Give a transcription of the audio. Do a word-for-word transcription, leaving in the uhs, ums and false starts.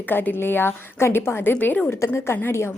இருக்காது இல்லையா? கண்டிப்பாக அது வேற ஒருத்தங்க கண்ணாடியாகவும்.